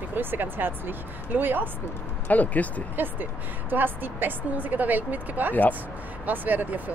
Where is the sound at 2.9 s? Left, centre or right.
Right.